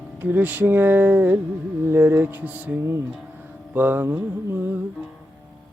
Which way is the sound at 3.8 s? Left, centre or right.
Right.